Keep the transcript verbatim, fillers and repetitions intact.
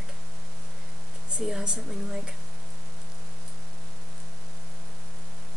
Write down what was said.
You can see you have something like.